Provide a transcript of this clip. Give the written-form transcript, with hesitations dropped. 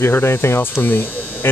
You heard anything else from the